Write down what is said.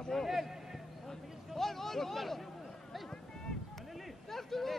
Όλο, όλο, όλο.